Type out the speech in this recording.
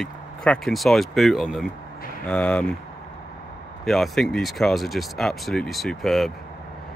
Cracking size boot on them. Yeah, I think these cars are just absolutely superb.